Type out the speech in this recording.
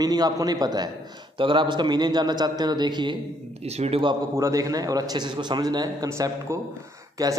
Meaning आपको नहीं पता है। तो अगर आप उसका मीनिंग जानना चाहते हैं तो देखिए इस वीडियो को आपको पूरा देखना है और अच्छे से इसको समझना है, कंसेप्ट को कैसे।